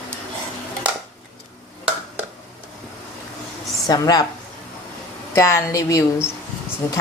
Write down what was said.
สำหรับ การรีวิวสินค้า